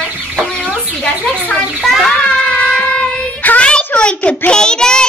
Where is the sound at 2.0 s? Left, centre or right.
Centre.